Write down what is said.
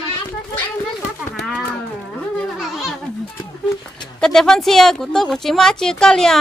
Cái địa phương chia của tôi của chị má chia có liền.